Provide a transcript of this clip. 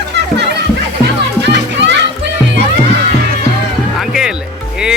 Uncle.